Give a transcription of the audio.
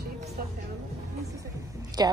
Gab.